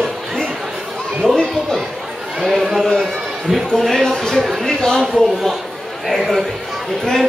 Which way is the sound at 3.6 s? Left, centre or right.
Centre.